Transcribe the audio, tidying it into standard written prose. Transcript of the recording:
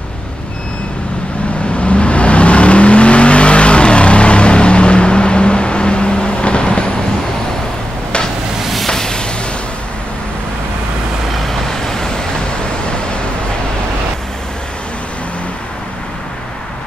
(no speech)